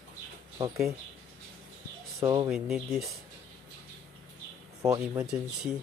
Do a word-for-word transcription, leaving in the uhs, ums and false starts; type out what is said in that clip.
Okay, so we need this for emergency.